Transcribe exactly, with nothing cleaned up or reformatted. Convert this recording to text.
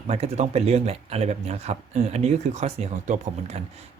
มันก็จะต้องเป็นเรื่องแหละอะไรแบบนี้ครับเอออันนี้ก็คือข้อเสียของตัวผมเหมือนกัน